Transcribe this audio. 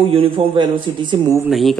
Uniform velocity से move नहीं।